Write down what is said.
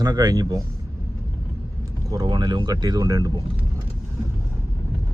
കഴിഞ്ഞപ്പോൾ കുറവാണെങ്കിലും കട്ട് ചെയ്ത് കൊണ്ടുപോയി പോകും.